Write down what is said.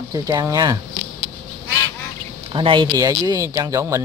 Siêu Trang nha. Ở đây thì ở dưới chân chỗ mình.